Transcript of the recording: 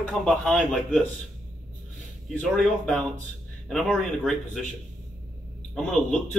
Come behind like this. He's already off balance, and I'm already in a great position. I'm going to look to